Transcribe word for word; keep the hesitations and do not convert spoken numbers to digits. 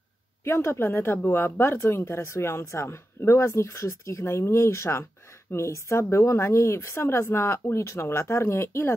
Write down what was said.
Piąta planeta była bardzo interesująca. Była z nich wszystkich najmniejsza. Miejsca było na niej w sam raz na uliczną latarnię i